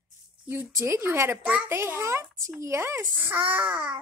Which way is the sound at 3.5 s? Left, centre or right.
Centre.